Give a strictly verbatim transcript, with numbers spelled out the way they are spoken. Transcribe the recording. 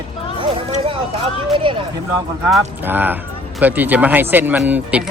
เข็มรองก่อนครับ อ่า เพื่อที่จะไม่ให้เส้นมันติด